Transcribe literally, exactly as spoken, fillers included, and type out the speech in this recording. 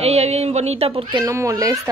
Ella es bien bonita porque no molesta.